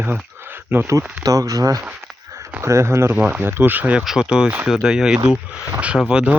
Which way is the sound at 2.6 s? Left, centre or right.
Right.